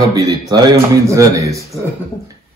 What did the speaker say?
Rehabilitáljon, mint zenészt.